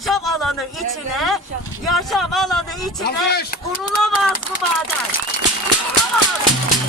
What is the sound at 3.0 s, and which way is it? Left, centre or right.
Speech, left.